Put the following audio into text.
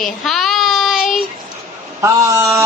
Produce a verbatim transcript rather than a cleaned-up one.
Hi! Hi!